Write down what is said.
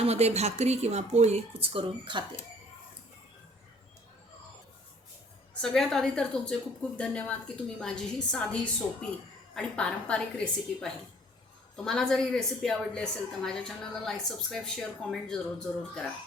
यामध्ये भाकरी किंवा पोळी कुचकरून खाते. सगळ्यात आधी तर तुमचे खूप खूप धन्यवाद की तुम्ही माझी ही साधी, सोपी आणि पारंपरिक रेसिपी पाहिली. तुम्हाला जर ही रेसिपी आवडली असेल तर माझ्या चॅनलला like, subscribe, share, comment जरूर जरूर करा.